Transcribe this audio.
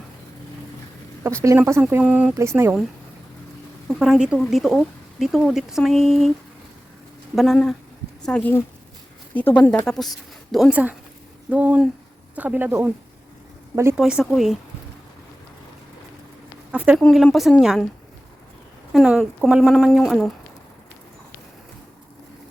Tapos pilinampasan ko yung place na yon. Parang dito, dito oh. Dito, dito sa may banana, saging. Dito banda, tapos doon sa kabila doon. Bali twice ako eh. After kong nilampasan yan, ano, kumalma naman yung ano.